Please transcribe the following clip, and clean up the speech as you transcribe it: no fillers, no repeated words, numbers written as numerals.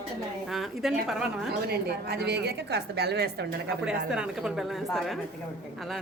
ఇదండి పరమాన్నమా? అవునండి, అది వేగాక కాస్త బెల్లం వేస్తామండి. అప్పుడు వేస్తారా? అనకాపల్లి బెల్లం వేస్తారా? మెత్తగా ఉడికాక. అలా.